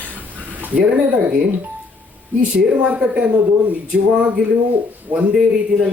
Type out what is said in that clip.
ಎರಡನೇದಾಗಿ, ಈ ಷೇರು ಮಾರುಕಟ್ಟೆ ಅನ್ನೋದು ನಿಜವಾಗಿಯೂ ಒಂದೇ ರೀತಿಯಲ್ಲಿ.